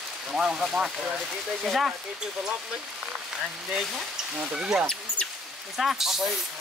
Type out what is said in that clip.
មកមកមក គេសា គេធ្វើប្រឡប់មិញអញដេកមកទៅវា គេសា។